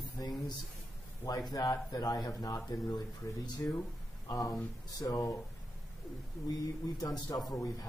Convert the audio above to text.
Things like that that I have not been really privy to. So we've done stuff where we've